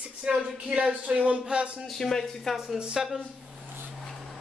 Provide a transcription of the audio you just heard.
1600 kilos, 21 persons, you May 2007.